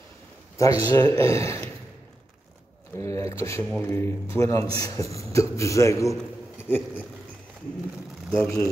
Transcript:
Także, jak to się mówi, płynąc do brzegu, dobrze,